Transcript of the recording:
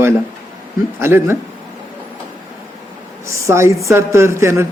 आलेत ना? साईजचा तर त्यानं.